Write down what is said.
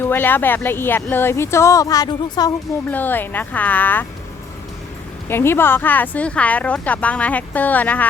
ไว้แล้วแบบละเอียดเลยพี่โจ้พาดูทุกซอกทุกมุมเลยนะคะ อย่างที่บอกค่ะ ซื้อขายรถกับบางนาแฮกเตอร์นะคะ